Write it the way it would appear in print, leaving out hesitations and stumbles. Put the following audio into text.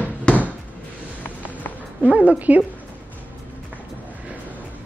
It might look cute.